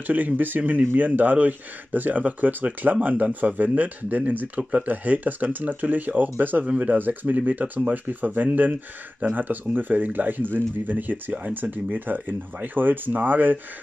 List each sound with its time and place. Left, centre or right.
0.0 s speech: right
4.6 s speech: right
6.6 s speech: right